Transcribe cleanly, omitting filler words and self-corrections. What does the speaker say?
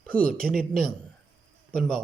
พืชชนิดนึ่ง เปิ้นบอ